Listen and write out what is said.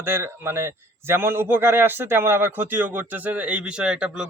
আমাদের মানে যেমন উপকারে আসছে তেমন আবার ক্ষতিও করতেছে, এই বিষয়ে একটা ব্লগ।